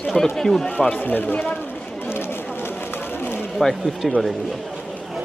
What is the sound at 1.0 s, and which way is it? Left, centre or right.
Speech, left.